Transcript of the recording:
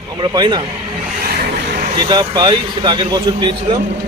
আমরা পাই না, যেটা পাই সেটা আগের বছর পেয়েছিলাম।